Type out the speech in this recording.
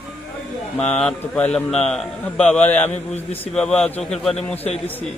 মা আর তো পাইলাম না। বাবারে আমি বুঝ দিছি বাবা, চোখের পানি মুছাই দিছি।